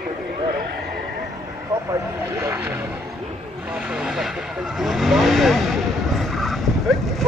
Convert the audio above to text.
Top 8.